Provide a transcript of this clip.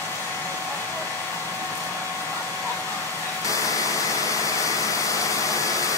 (no speech)